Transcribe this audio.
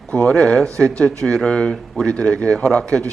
9월의 셋째 주일을 우리들에게 허락해.